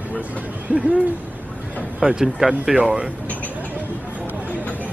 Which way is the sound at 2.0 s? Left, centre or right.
Centre.